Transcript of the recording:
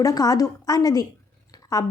కాదు అన్నది.